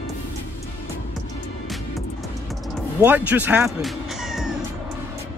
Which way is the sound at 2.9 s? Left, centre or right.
Centre.